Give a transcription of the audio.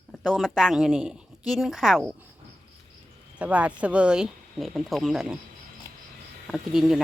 เอาโต๊ะมาตั้งอยู่นี่ กินข้าว สวาดเสวย นี่เพิ่นถมแล้วนี่ เอาขี้ดินอยู่